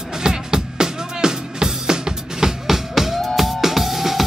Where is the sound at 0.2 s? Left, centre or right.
Right.